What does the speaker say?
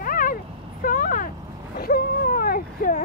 Dad, shark, shark.